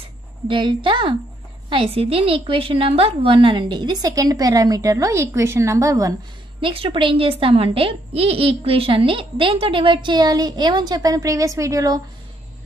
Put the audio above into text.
Delta IC. దీన్ని equation number 1 అనండి. ఇది సెకండ్ పారామీటర్లో equation number 1. Next ఇప్పుడు ఏం చేస్తామంటే ఈ ఈక్వేషన్ని దేంతో డివైడ్ చేయాలి? ఏమని చెప్పాను ప్రీవియస్ వీడియోలో?